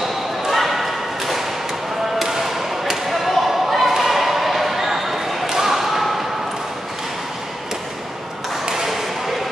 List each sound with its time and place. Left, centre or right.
0.5 s basketball bounce: centre
8.6 s ping: centre